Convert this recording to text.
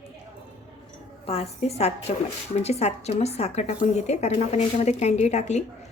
5 ते 7 चम्मच, म्हणजे 7 चम्मच साखर टाकून घेते, कारण आपण याच्यामध्ये कँडी टाकली.